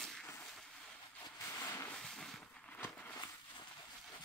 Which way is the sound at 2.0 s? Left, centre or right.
Centre.